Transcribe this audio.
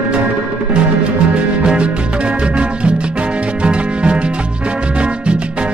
(no speech)